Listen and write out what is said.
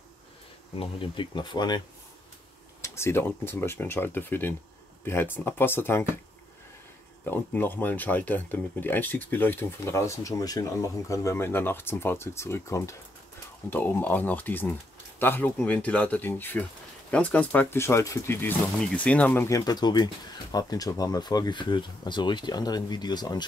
Und nochmal den Blick nach vorne. Ich sehe da unten zum Beispiel einen Schalter für den beheizten Abwassertank. Da unten nochmal einen Schalter, damit man die Einstiegsbeleuchtung von draußen schon mal schön anmachen kann, wenn man in der Nacht zum Fahrzeug zurückkommt. Und da oben auch noch diesen Dachlukenventilator, den ich für ganz, ganz praktisch halte, für die, die es noch nie gesehen haben beim Camper Tobi. Hab den schon ein paar Mal vorgeführt, also ruhig die anderen Videos anschauen.